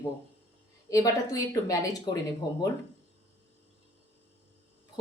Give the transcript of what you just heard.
এবারটা তুই একটু ম্যানেজ করে নে ভোম্বল।